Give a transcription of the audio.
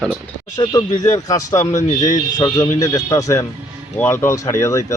সে তো ব্রিজের কাজটা আপনি নিজেই সরজমিনে দেখতাছেন, ওয়াল টোয়াল ছাড়িয়ে যাইতেছে।